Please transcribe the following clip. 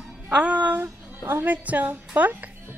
Aa, Ahmetcan bak.